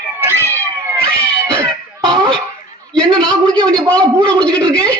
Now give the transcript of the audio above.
என்ன நான் குடிக்க வேண்டிய பாலை பூனை குடிச்சுக்கிட்டு இருக்கு?